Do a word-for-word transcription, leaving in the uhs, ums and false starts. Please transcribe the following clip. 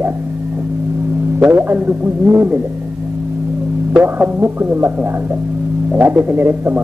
At, waaye ànd bu yéeme la, doo xam mukk ni mag nga àndal, da ngaa defe ni rek sama.